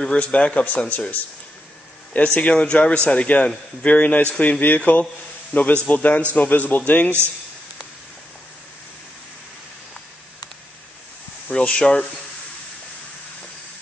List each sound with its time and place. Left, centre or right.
0.2 s a man's voice: left
11.4 s speech: left